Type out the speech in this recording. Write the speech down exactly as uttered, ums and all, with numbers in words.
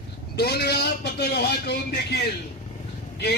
दोन वेळा पत्रव्यवहार करून देखील.